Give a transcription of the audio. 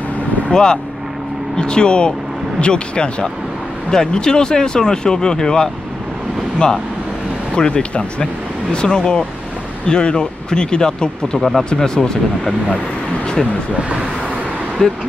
は一応蒸気機関車。だから日露戦争の傷病兵はまあこれで来たんですね。でその後いろいろ国木田トッポとか夏目漱石なんかみんな来てるんですよ。で。